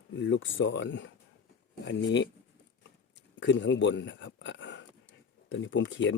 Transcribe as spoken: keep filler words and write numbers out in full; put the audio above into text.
ลูกศร อันนี้ ขึ้นข้างบนนะครับ ตอนนี้ผมเขียน